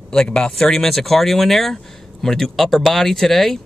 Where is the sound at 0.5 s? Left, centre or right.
Centre.